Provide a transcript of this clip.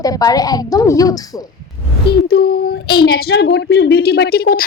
পারে একদম ইউথফুল। কিন্তু এই natural goat milk beauty বারটি কোথায়?